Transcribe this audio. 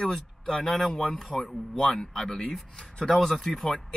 It was 991.1, I believe. So that was a 3.8.